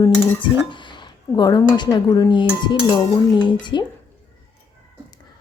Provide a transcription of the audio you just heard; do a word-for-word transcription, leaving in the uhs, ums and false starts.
নিয়েছি, গরম মশলা গুঁড়ো নিয়েছি, লবণ নিয়েছি।